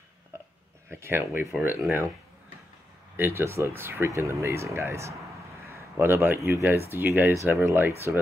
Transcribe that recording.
I can't wait for it now. It just looks freaking amazing, guys. What about you guys? Do you guys ever like